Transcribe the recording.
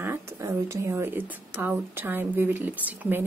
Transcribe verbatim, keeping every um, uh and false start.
Uh, written here, it's about time vivid lipstick many.